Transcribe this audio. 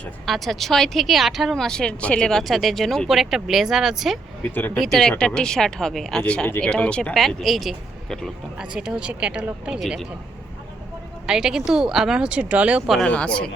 আচ্ছা, 6 থেকে 18 মাসের ছেলে বাচ্চাদের জন্য। উপরে একটা ব্লেজার আছে, ভিতরে একটা টি শার্ট হবে। আচ্ছা, এটা হচ্ছে প্যান্ট, এই যে ক্যাটালগটা। আচ্ছা, এটা হচ্ছে ক্যাটালগটা, এই যে দেখেন। আর এটা কিন্তু আমার হচ্ছে ডলেও পরানো আছে।